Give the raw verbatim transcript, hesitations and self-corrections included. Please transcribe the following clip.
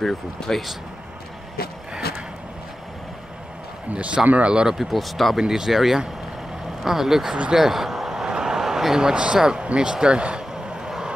Beautiful place. In the summer, a lot of people stop in this area. Oh, look who's there. Hey, what's up, mister?